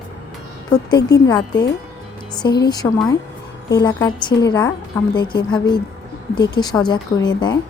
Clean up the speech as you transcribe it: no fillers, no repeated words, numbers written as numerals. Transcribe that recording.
প্রত্যেক দিন রাতে সেহরির সময় এলাকার ছেলেরা আমাদেরকে এভাবেই ডেকে সজাগ করে দেয়।